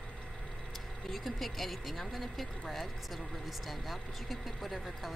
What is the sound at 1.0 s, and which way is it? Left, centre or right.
Speech, centre.